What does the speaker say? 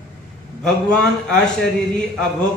भगवान अशरीरी अभोग।